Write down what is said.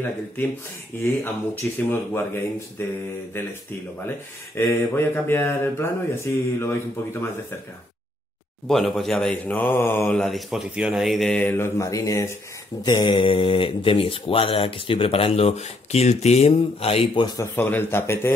A Kill Team y a muchísimos wargames del estilo, ¿vale? Voy a cambiar el plano y así lo veis un poquito más de cerca. Bueno, pues ya veis, ¿no? La disposición ahí de los marines de mi escuadra que estoy preparando Kill Team, ahí puestos sobre el tapete.